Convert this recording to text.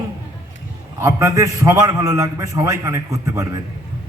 আপনাদের সবার ভালো লাগবে, সবাই কানেক্ট করতে পারবেন।